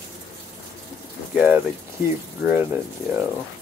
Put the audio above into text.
You gotta keep grinning, yo.